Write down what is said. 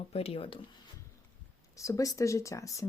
Періоду. Особисте життя.